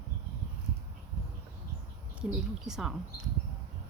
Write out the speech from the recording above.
กินอีกลูกที่สอง